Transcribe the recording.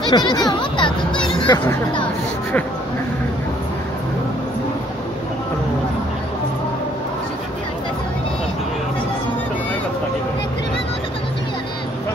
いてるね、思った。ずっといるなと思ってた。久しぶり。ね、車の音楽しみだね。